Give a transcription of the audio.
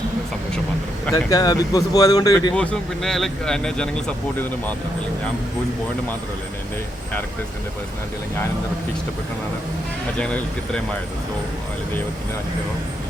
സന്തോഷം മാത്രം. ഇതൊക്കെ ബിഗ് ബോസ് പോയത് കൊണ്ട് കിട്ടി. ബിഗ് ബോസും പിന്നെ ലൈക്ക് എന്നെ ജനങ്ങൾ സപ്പോർട്ട് ചെയ്തത് മാത്രം. അല്ലെങ്കിൽ ഞാൻ ബിഗ് ബോസ് പോയത് മാത്രമല്ല, എന്റെ ക്യാരക്ടേഴ്സ്, എന്റെ പേഴ്സണാലിറ്റി, അല്ലെങ്കിൽ ഞാൻ എന്റെ വ്യക്തി ഇഷ്ടപ്പെട്ടാണ് ജനങ്ങൾക്ക് ഇത്രയും ആയത്. സോ അതിൽ ദൈവത്തിന്റെ അനുഗ്രഹം.